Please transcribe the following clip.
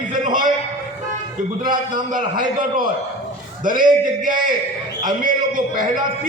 હોય કે ગુજરાત નામદાર હાઈકોર્ટ હોય, દરેક જગ્યાએ અમે લોકો પહેલાથી.